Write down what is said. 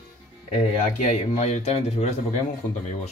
Aquí hay mayoritariamente figuras de Pokémon junto a mi voz.